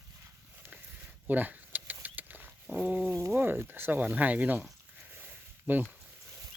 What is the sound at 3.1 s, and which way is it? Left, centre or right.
Speech, right.